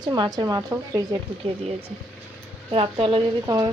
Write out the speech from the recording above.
মাছের মাথাও ফ্রিজে ঢুকিয়ে দিয়েছি। রাত্রেবেলা যদি তোমাদের।